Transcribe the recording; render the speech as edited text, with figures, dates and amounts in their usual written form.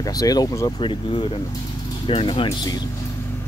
Like I said, it opens up pretty good during the hunting season.